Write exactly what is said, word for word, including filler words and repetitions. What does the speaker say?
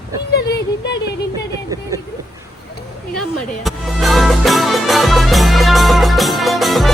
ನಿನ್ನದೇ ನಿನ್ನದೇ ನಿನ್ನದೇ ಅಂತ ಹೇಳಿದ್ರು. ಈಗ ಅಮ್ಮಡೆಯ.